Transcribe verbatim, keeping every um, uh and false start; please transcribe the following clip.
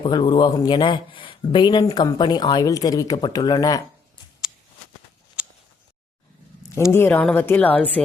உருவாகும் என Bain and company ஆய்வில் தெரிவிக்கப்பட்டுள்ளன. இந்திய ராணுவத்தில் ஆள்.